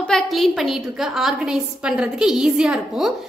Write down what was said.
அப்போ க்ளீன் பண்ணிட்டு இருக்க ஆர்கனைஸ் பண்றதுக்கு ஈஸியா இருக்கும்.